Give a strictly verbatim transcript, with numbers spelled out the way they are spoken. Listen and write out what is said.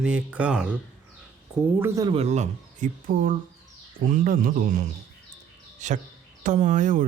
േക്കാൾ കൂടുതൽ വെള്ളം ഇപ്പോൾ ഉണ്ടെന്ന് തോന്നുന്നു. ശക്തമായ.